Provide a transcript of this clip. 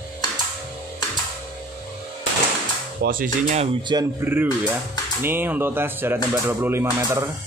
Posisinya hujan bro ya. Ini untuk tes jarak tembak 25 meter.